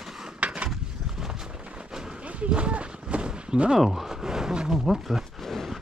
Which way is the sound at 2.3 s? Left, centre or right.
Right.